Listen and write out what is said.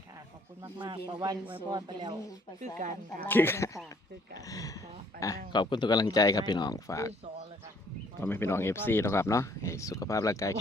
ค่ะขอบคุณมากๆประวันอวยพรไปแล้วคือกันค่ะ คือกัน คือกัน อ่ะขอบคุณทุกกำลังใจครับพี่น้องฝาก สอนเลยค่ะ พ่อแม่พี่น้อง FC นะครับเนาะให้สุขภาพร่างกาย